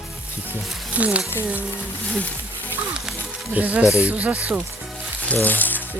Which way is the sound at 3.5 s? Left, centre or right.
Right.